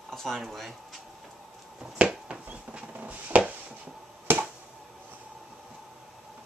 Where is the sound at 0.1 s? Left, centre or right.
Centre.